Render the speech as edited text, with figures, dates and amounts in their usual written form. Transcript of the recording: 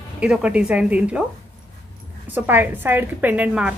ఇది ఒక డిజైన్ దీంట్లో. సో పై సైడ్కి పెండెంట్.